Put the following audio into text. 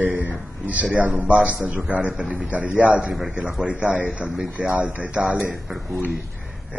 In Serie A non basta giocare per limitare gli altri, perché la qualità è talmente alta e tale per cui